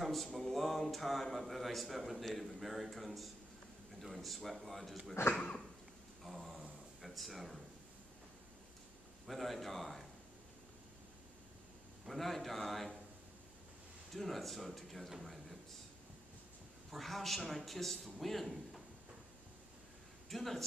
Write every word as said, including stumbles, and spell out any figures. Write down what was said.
Comes from a long time that I spent with Native Americans and doing sweat lodges with them, uh, et cetera. When I die, when I die, do not sew together my lips, for how shall I kiss the wind? Do not